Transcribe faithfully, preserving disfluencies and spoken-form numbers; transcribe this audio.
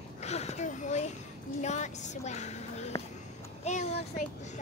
Comfortably, not sweatingly. Unless I decide.